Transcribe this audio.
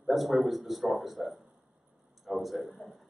That's where was the strongest at, I would say.